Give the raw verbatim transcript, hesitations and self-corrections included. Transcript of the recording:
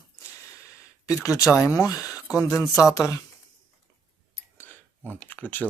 Підключаємо конденсатор. От, підключили.